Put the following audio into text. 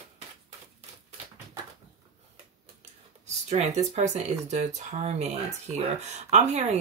Strength. This person is determined here. I'm hearing